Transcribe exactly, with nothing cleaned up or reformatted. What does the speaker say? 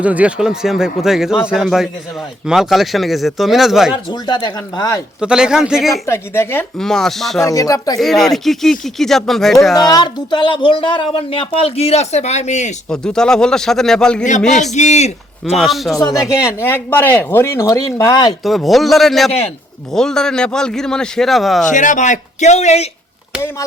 জিজ্ঞেস করলাম সিএম ভাই কোথায় গেছে, তো সিএম ভাই গেছে ভাই। মাল কালেকশনে গেছে। তো মিনাজ ভাই, গলার ঝুলটা দেখান ভাই। তো তাহলে এখান থেকে গেটআপটা কি দেখেন, গেটআপটা কি মাশাআল্লাহ, এর এর ভাই? কি কি কি কি জাতমান ভাই এটা? ভোল্ডার, দুতলা ভোল্ডার, আবার নেপাল গির আছে ভাই মিস। ও দুতলা ভোল্ডার সাথে নেপাল গির মিক্স। নেপাল গির। মাশাআল্লাহ। চামচুসা দেখেন একবারে হরিণ হরিণ ভাই। তবে ভোল্ডারে দেখেন। ভোল্ডারে নেপাল গির মানে সেরা ভাই। সেরা ভাই, কেউ এই এই মাল।